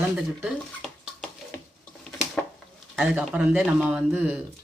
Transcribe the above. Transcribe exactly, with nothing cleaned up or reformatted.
கலந்துக்கிட்டு அதுக்கப்புறந்தே நம்ம வந்து.